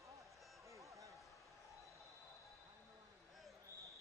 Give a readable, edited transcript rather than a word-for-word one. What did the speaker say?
Hey, guys.